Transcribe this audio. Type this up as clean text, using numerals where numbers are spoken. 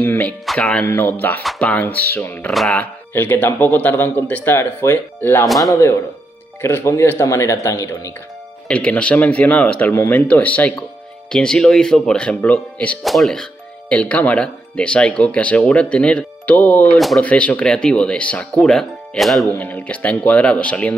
Mecano, Daft Punk, Sun Ra. El que tampoco tardó en contestar fue La Mano de Oro, que respondió de esta manera tan irónica. El que no se ha mencionado hasta el momento es Saiko. Quien sí lo hizo, por ejemplo, es Oleg, el cámara de Saiko, que asegura tener todo el proceso creativo de Sakura, el álbum en el que está encuadrado saliendo